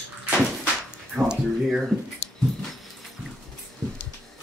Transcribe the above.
Come through here.